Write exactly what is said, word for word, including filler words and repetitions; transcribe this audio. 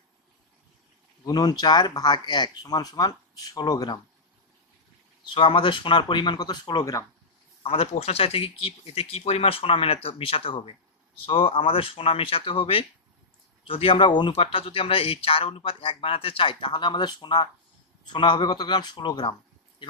গুণন চার ভাগ এক সমান সমান ষোলো গ্রাম। সো আমাদের সোনার পরিমাণ কত? ষোলো গ্রাম। আমাদের প্রশ্ন চাইছে কি কি এতে কি পরিমাণ সোনা মেলাতে মেশাতে হবে। সো আমাদের সোনা মেশাতে হবে, যদি আমরা অনুপাতটা যদি আমরা এই চার অনুপাত এক বানাতে চাই তাহলে আমাদের সোনা সোনা হবে কত গ্রাম? ষোলো গ্রাম।